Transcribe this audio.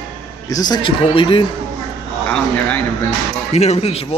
Is this like Chipotle, dude? I ain't never been to Chipotle. You never been to Chipotle?